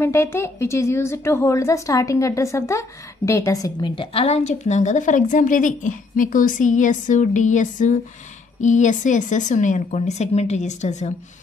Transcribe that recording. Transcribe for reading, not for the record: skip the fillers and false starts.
అయితే which is used to hold the starting address of the data segment అలా అని చెప్తున్నాం కదా. ఫర్ ఎగ్జాంపుల్ ఇది మీకు CS, DS, ES, SS ఉన్నాయి అనుకోండి సెగ్మెంట్ రిజిస్టర్స్.